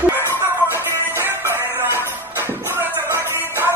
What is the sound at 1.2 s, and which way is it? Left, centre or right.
Music, right.